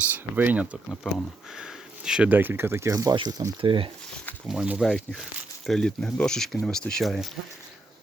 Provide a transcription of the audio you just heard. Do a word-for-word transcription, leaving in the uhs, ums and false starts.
Виняток, напевно. Ще декілька таких бачу, там три, по-моєму, верхніх елітних дошечки не вистачає.